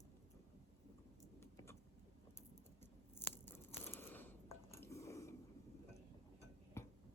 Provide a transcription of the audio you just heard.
(no speech)